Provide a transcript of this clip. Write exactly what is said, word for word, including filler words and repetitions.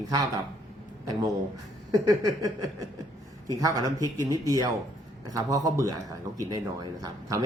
ข้าวกับแตงโม กินข้าวกับน้ำพริกกินนิดเดียวนะครับ เพราะเขาเบื่ออาหารเขากินได้น้อยนะครับทำ